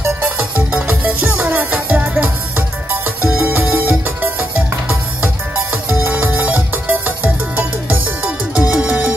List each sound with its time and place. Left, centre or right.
0.2 s music: centre